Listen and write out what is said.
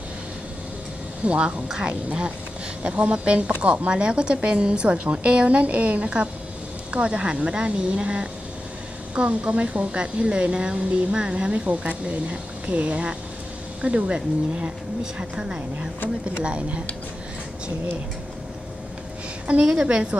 หัวของไข่นะฮะแต่พอมาเป็นประกอบมาแล้วก็จะเป็นส่วนของเอวนั่นเองนะครับ ก็จะหันมาด้านนี้นะฮะ กล้องก็ไม่โฟกัสให้เลยนะฮะมันดีมากนะฮะไม่โฟกัสเลยนะฮะโอเคนะฮะ ก็ดูแบบนี้นะฮะไม่ชัดเท่าไหร่นะฮะก็ไม่เป็นไรนะฮะ โอเค อันนี้ก็จะเป็นส่วน